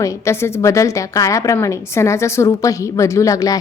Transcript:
तसेच बदलत्या काळाप्रमाणे सणाचं स्वरूपही बदलू लागलं आहे.